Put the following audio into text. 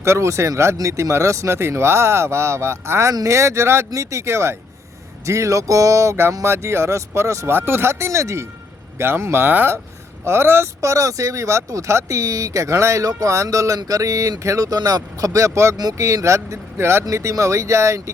કરવું છે ને રાજનીતિમાં રસ નથી ને વાહ વાહ વાહ, આને જ રાજનીતિ કહેવાય. જી લોકો ગામમાં જી અરસપરસ વાતું થતી ને, જી ગામમાં અરસપરસ એવી વાતું થતી કે ઘણાય લોકો આંદોલન કરીને ખેડૂતોના ખભે પગ મૂકીને રાજનીતિમાં વહી જાય.